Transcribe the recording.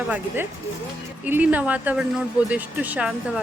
ವಾಗಿದೆ. ಇಲ್ಲಿನ ವಾತಾವರಣ ನೋಡ್ಬೋದು ಎಷ್ಟು ಶಾಂತವಾಗಿದೆ.